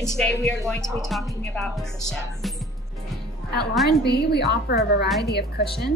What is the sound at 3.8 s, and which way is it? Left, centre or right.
Speech, left.